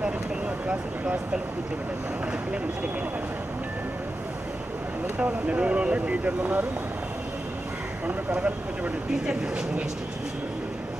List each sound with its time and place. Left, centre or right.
0.7 s speech: centre
5.2 s speech: right
8.3 s speech: right